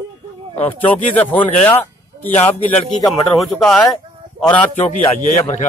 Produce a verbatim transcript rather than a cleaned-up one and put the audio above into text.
और चौकी से फोन गया कि आपकी लड़की का मर्डर हो चुका है और आप चौकी आइए या बरखेड़ा।